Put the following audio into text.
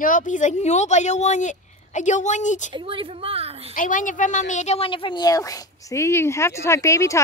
Nope. He's like, nope, I don't want it. I don't want it. I want it from Mom. I want it from Mommy. I don't want it from you. See, you have to talk baby talk.